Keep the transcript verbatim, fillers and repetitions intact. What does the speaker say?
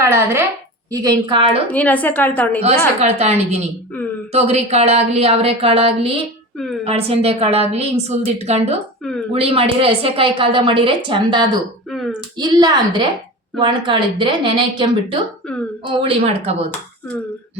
ಕಾಳಾದ್ರೆ ಈಗ ಹಿಂಗ್ ಕಾಳು ನೀನ್ ಹಸೆ ಕಾಳು ತಗೊಂಡಿದ್ಯಾ? ಹಸೆ ಕಾಳು ತಗೊಂಡಿದ್ದೀನಿ. ಹ್ಮ್. ತೊಗರಿ ಕಾಳಾಗ್ಲಿ, ಅವರೆ ಕಾಳಾಗ್ಲಿ, ಹ್ಮ್. ಅಳಸಂದೆ ಕಾಳಾಗ್ಲಿ ಹಿಂಗ್ ಸುಲ್ದಿಟ್ಕೊಂಡು ಹ್ಮ್. ಹುಳಿ ಮಾಡಿದ್ರೆ, ಹಸೆಕಾಯಿ ಕಾಳ್ದ ಮಾಡಿದ್ರೆ ಚಂದ ಅದು. ಹ್ಮ್. ಇಲ್ಲ ಅಂದ್ರೆ ಒಣಕಾಳಿದ್ರೆ ನೆನೆ ಇಕ್ಕೊಂಬಿಟ್ಟು ಹ್ಮ್. ಹುಳಿ ಮಾಡ್ಕೋಬೋದು. ಹ್ಮ್.